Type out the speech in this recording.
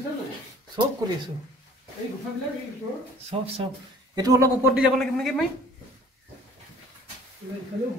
চব কৰি আছো। এই গুফাবিলাক, এই ওপৰত। চব চব। এইটো অলপ ওপৰত দি যাব লাগিব নেকি মই?